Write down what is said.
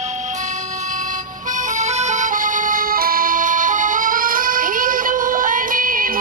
Hindu.